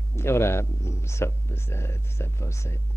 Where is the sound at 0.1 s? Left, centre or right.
Left.